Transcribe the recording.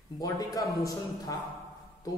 Body का motion था तो।